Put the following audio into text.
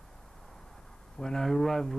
When I arrived